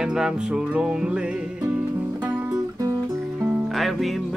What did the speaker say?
And I'm so lonely. I remember.